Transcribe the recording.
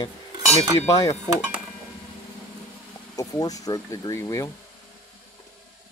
And if you buy a four-stroke degree wheel,